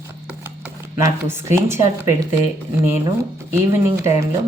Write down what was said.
నాకు screen shot పెడితే నేను ఈవినింగ్ టైంలో.